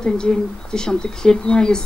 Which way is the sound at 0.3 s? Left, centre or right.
Centre.